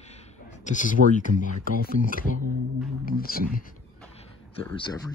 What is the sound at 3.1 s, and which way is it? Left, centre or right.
Speech, left.